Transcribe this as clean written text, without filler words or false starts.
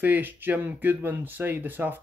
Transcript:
Face Jim Goodwin's side this afternoon.